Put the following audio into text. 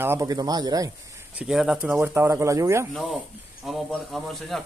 Nada, un poquito más, Yeray. Si quieres darte una vuelta ahora con la lluvia. No, vamos a enseñar.